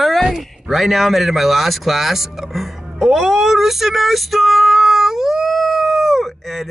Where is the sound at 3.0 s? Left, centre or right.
Centre.